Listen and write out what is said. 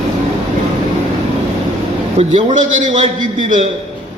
पण जेवढं त्यांनी वाईट दिलं.